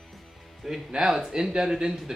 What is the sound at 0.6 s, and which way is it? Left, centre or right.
Music, centre.